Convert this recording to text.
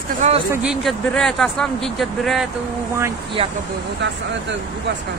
Сказала, что деньги отбирает, Аслан деньги отбирает у Ваньки якобы. Вот это губа сказала.